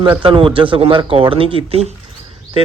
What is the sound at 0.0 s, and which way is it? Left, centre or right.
Speech, centre.